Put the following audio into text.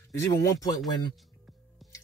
There's even one point when